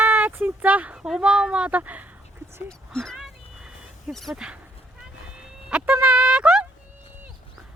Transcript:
진짜 어마어마하다. 그치? 예쁘다. 아토마 공!